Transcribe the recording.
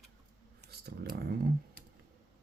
Вставляємо.